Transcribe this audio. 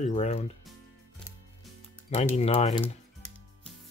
Round. 99.